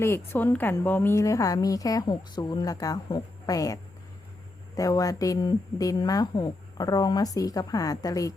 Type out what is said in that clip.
เลขชนกันบ่มีเลยค่ะ มีแค่60แล้วก็68แต่ว่าเด่นเด่นมา6รองมา4กับ5แต่เลข